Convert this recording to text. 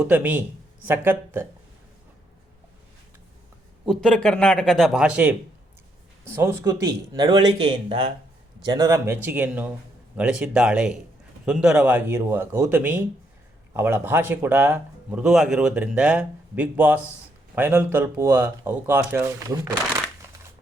ಗೌತಮಿ ಸಖತ್ ಉತ್ತರ ಕರ್ನಾಟಕದ ಭಾಷೆ, ಸಂಸ್ಕೃತಿ, ನಡವಳಿಕೆಯಿಂದ ಜನರ ಮೆಚ್ಚುಗೆಯನ್ನು ಗಳಿಸಿದ್ದಾಳೆ. ಸುಂದರವಾಗಿರುವ ಗೌತಮಿ, ಅವಳ ಭಾಷೆ ಕೂಡ ಮೃದುವಾಗಿರುವುದರಿಂದ big boss final ತಲುಪುವ ಅವಕಾಶ ಉಂಟು.